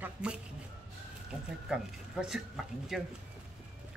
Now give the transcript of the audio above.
Cắt mít cũng phải cần có sức mạnh chứ.